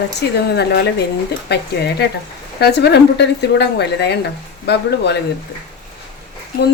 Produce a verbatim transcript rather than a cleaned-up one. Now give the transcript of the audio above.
തിളച്ച് ഇതൊന്ന് നല്ലപോലെ വെന്ത് പറ്റി വരാം കേട്ടോ. തിളച്ചപ്പോൾ റംബുട്ടാൻ ഇത്തിരി കൂടെ അങ്ങ് വലുതായി കണ്ടോ, ബബിള് പോലെ വീർത്ത്.